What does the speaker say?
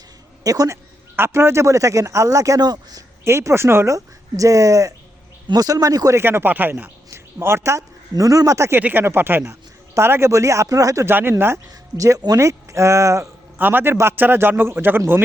এখন আপনারা যে বলে থাকেন আল্লাহ কেন, এই প্রশ্ন হলো যে মুসলমানি করে কেন পাঠায় না, অর্থাৎ নুনুর মাথা কেটে কেন পাঠায় না। তার আগে বলি, আপনারা হয়তো জানেন না যে অনেক আমাদের বাচ্চারা জন্ম যখন ভূমি।